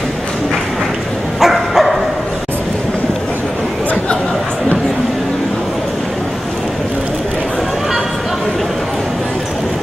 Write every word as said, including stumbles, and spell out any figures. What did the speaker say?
(no speech)